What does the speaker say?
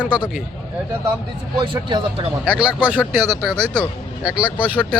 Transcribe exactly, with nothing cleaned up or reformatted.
কত কি? এটা দাম দিচ্ছি পঁয়ষট্টি হাজার টাকা মাত্র। এক লাখ পঁয়ষট্টি হাজার টাকা, তাই তো? এক লাখ পঁয়ষট্টি।